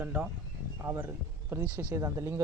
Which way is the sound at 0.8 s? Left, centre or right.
Right.